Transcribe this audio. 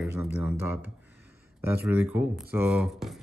Or something on top. That's really cool. So